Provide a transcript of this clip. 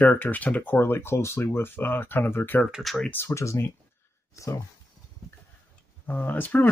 Characters tend to correlate closely with kind of their character traits, which is neat. So it's pretty much.